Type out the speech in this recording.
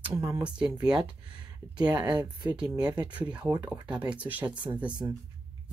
Und man muss den Wert für den Mehrwert für die Haut auch dabei zu schätzen wissen.